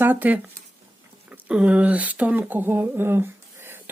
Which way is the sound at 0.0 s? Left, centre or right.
Right.